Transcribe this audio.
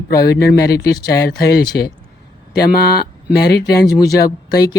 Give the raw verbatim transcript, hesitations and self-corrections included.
Provisional merit list જાહેર થયેલ છે, તેમાં મેરિટ રેન્જ મુજબ કઈ કઈ.